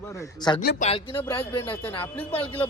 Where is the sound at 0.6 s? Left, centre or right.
Left.